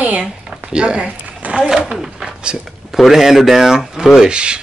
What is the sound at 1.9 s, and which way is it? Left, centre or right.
Speech, centre.